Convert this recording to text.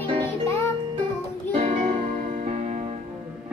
Me back to you.